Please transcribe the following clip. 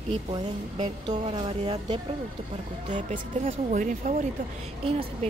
Y pueden ver toda la variedad de productos para que ustedes visiten a su Walgreens favorito y no se pierdan.